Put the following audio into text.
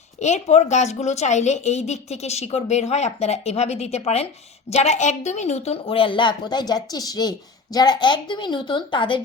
এরপর গাছগুলো চাইলে এই দিক থেকে শিকড় বের হয়, আপনারা এভাবে দিতে পারেন। যারা একদমই নতুন, ওরে আল্লাহ কোথায় যাচ্ছিস রে, যারা একদমই নতুন তাদের।